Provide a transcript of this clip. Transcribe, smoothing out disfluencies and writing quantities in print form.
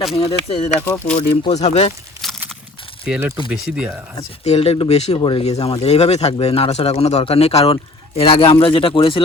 ভেঙে দিচ্ছে, এই যে দেখো পুরো ডিম পোচ হবে। তেল একটু বেশি দেওয়া আছে, তেলটা একটু বেশি পড়ে গিয়েছে আমাদের। এইভাবেই থাকবে, নাড়াচাড়া কোনো দরকার নেই, কারণ এর আগে আমরা যেটা করেছিলাম।